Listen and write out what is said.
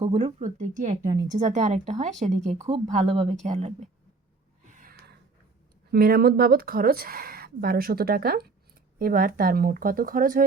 অঙ্কগুলোর প্রত্যেকটি একটা নিচে যাতে আরেকটা হয় সেদিকে খুব ভালোভাবে খেয়াল রাখবে। মেরামত বাবদ খরচ 1200 টাকা। এবার তার মোট কত খরচ হয়েছে?